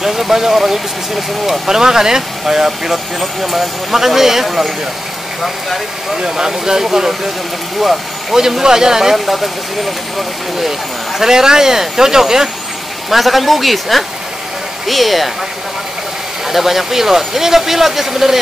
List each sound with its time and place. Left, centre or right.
0.0 s speech: centre
6.1 s speech: right; by 8.4 s centre
8.4 s speech: centre
9.1 s speech: centre
11.1 s speech: centre
13.1 s speech: centre
16.4 s speech: centre